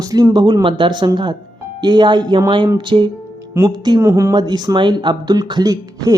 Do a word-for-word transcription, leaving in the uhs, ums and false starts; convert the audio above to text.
मुस्लिम बहुल मतदारसंघात ए I am I एमचे Mufti Mohammed Ismail Abdul Khaleeq हे.